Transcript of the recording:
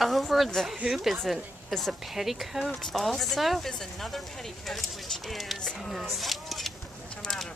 Over the hoop is a petticoat also? Over the hoop is another petticoat, which is Goodness. Come out of.